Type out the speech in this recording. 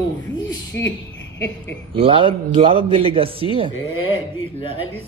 Vixe! Lá da delegacia? É, de lá eles.